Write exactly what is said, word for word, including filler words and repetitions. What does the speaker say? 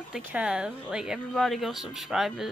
The Kev. Like, everybody go subscribe.